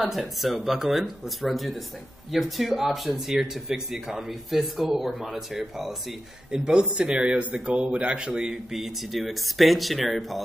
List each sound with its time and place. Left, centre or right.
0.0 s speech: centre
8.7 s speech: centre